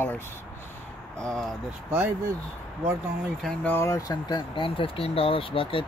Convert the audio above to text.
This pipe is worth only $10 and $10, $15 bucket.